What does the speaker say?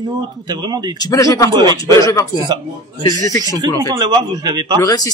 Tout, t'as vraiment des. Tu peux la jouer partout, hein, tu peux la jouer partout. C'est ça. C'est des effets qui sont cool en fait. Je suis très content de l'avoir, parce que je l'avais pas. Le rêve.